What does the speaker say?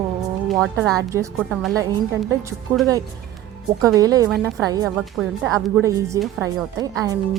Water add చేసుకోవటం వల్ల ఏంటంటే చిక్కుడుగా ఒకవేళ ఏమైనా ఫ్రై అవ్వకపోయి ఉంటే అవి కూడా ఈజీగా ఫ్రై అవుతాయి. అండ్.